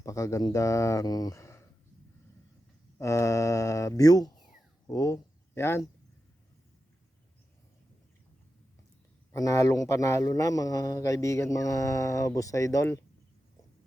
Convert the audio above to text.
Napakagandang view. Oh, yan. Panalong panalo na mga kaibigan, mga boss idol.